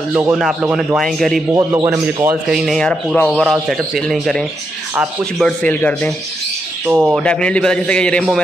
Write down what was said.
लोगों ने, आप लोगों ने दुआएं करी, बहुत लोगों ने मुझे कॉल्स करी, नहीं यार पूरा overall setup cell नहीं करें, आप कुछ बर्ड सेल कर दें। तो डेफिनेटली पता जैसे कि ये रेनबो।